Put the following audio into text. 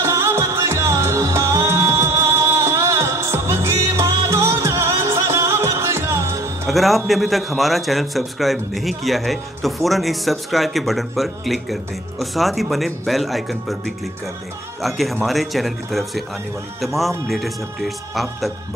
अगर आपने अभी तक हमारा चैनल सब्सक्राइब नहीं किया है तो फ़ौरन इस सब्सक्राइब के बटन पर क्लिक कर दें और साथ ही बने बेल आइकन पर भी क्लिक कर दें ताकि हमारे चैनल की तरफ से आने वाली तमाम लेटेस्ट अपडेट्स आप तक।